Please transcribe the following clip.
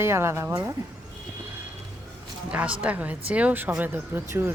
আলাদা বলো। গাছটা হয়েছেও সবে তো প্রচুর।